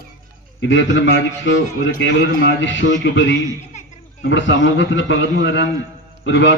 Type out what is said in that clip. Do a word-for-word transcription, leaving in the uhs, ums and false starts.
ഇദ്ദേഹത്തിന്റെ magic show ഒരു കേവലം ഒരു മാജിക് ഷോയ്ക്കുപരി നമ്മുടെ സമൂഹത്തിന് പകർന്നു തരാൻ ഒരുപാട്.